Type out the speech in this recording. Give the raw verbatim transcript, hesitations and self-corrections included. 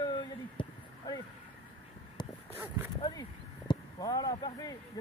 Euh, Yannick. Allez. Vas-y. Voilà, parfait.